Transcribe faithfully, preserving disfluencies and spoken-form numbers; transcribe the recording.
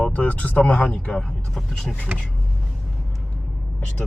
To jest czysta mechanika i to faktycznie czuć. Znaczy te